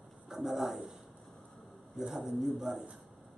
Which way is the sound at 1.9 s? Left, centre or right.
Centre.